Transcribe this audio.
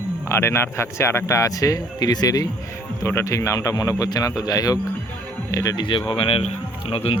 RNR থাকছে, আর একটা আছে 30-এরই, তো ওটা ঠিক নামটা মনে পড়ছে না। তো যাই হোক, এটা ডিজে ভবনের নতুন।